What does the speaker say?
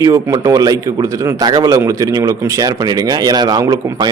வீடியோவுக்கு மட்டும் ஒரு லைக் கொடுத்துட்டு இந்த தகவலை உங்களுக்கு தெரிஞ்சவங்களுக்கும் ஷேர் பண்ணிடுங்க. ஏன்னா அது அவங்களுக்கும் பயன்.